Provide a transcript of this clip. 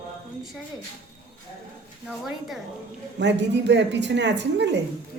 কোন স্যারের? নবনীতা। মানে দিদি পিছনে আছেন বলে?